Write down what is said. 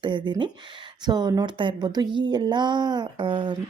ಇದ್ದೀನಿ. ಸೊ ನೋಡ್ತಾ ಇರ್ಬೋದು ಈ ಎಲ್ಲ.